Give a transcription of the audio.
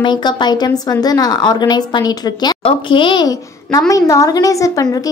Makeup items வந்து நான் organise பண்ணிகிட்ருக்கேன். ஓகே, நம்ம இந்த ஆர்கனைசர் பண்ணுறதுக்கு.